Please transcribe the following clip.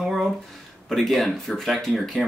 the world. But again, if you're protecting your camera,